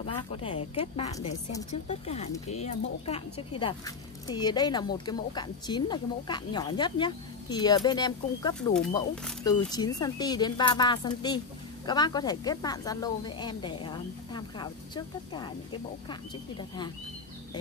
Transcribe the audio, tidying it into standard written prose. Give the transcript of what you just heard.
Các bác có thể kết bạn để xem trước tất cả những cái mẫu cạm trước khi đặt. Thì đây là một cái mẫu cạm 9, là cái mẫu cạm nhỏ nhất nhé. Thì bên em cung cấp đủ mẫu từ 9 cm đến 33 cm. Các bác có thể kết bạn Zalo với em để tham khảo trước tất cả những cái mẫu cạm trước khi đặt hàng.